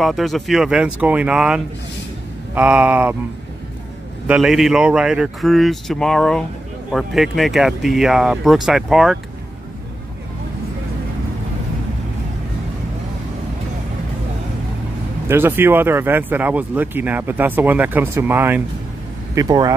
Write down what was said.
There's a few events going on. The Lady Lowrider Cruise tomorrow, or picnic at the Brookside Park. There's a few other events that I was looking at, but that's the one that comes to mind. People were